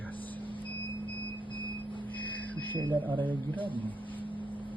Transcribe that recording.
Şu şeyler araya girer mi?